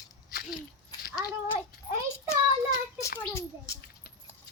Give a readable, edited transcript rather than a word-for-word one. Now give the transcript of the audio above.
আর এইটা হলো একটা পরম জায়গা।